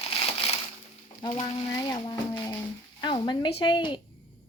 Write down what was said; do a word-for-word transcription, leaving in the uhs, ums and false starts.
ระวังนะ อย่าวางแรงเอ้ามันไม่ใช่